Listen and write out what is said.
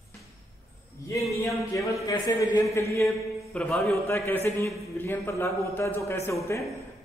ये नियम केवल कैसे विलयन के लिए प्रभावी होता है, कैसे नियम विलयन पर लागू होता है जो कैसे होते हैं?